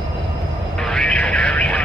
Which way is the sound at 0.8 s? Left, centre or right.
Centre.